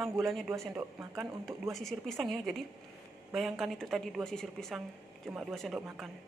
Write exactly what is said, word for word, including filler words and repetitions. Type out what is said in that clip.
Gulanya dua sendok makan untuk dua sisir pisang ya. Jadi bayangkan itu tadi dua sisir pisang cuma dua sendok makan.